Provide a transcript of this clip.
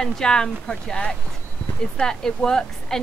JAM project is that it works.